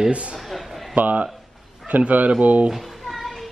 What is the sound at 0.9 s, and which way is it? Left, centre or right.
Speech, right.